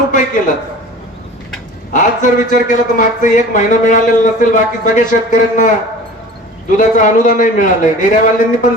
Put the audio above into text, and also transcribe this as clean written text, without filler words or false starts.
रुपये केलं. आज जर विचार केला तर मागचा एक महिना मिळालेला नसेल, बाकी सगळ्या शेतकऱ्यांना दुधाचं अनुदानही मिळालंय. डेऱ्यावाल्यांनी पण.